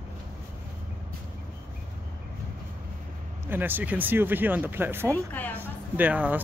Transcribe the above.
And as you can see over here on the platform, there are